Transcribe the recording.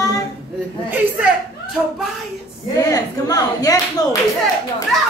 He said, Tobias. Yes, come on. Yes, Lord. He said, thou